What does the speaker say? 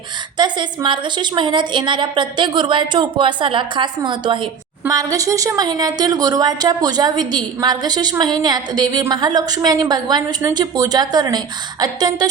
तसेच मार्गशीर्ष महिन्यात येणाऱ्या प्रत्येक गुरुवारच्या उपवासाला खास महत्त्व आहे. मार्गशीर्ष महिन्यातील गुरुवारच्या पूजाविधी. मार्गशीर्ष महिन्यात देवी महालक्ष्मी आणि भगवान विष्णूंची पूजा करणे अत्यंत.